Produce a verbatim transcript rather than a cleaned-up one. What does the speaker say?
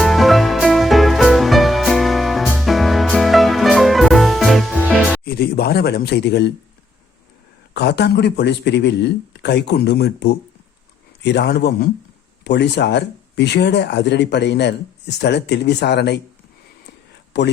இது வாரவலம் செய்திகள். காத்தான்குடி போலீஸ் பிரிவில் கைக்குண்டு மீட்பு. இராணுவம், போலீசார், விசேட அதிரடிப்படையினர் ஸ்தலத்தில் விசாரணை.